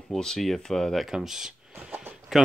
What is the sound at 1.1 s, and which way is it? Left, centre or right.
Speech, centre.